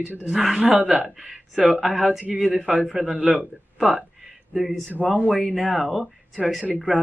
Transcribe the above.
YouTube does not allow that. So I have to give you the file for download. But there is one way now to actually grab